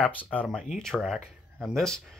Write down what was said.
Out of my E-Trac, and this